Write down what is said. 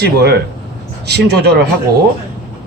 심 조절을 하고.